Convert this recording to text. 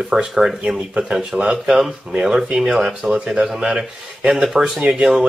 The first card in the potential outcome, male or female, absolutely doesn't matter. And the person you're dealing with.